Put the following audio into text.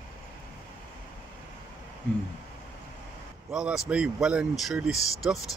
Well, that's me well and truly stuffed.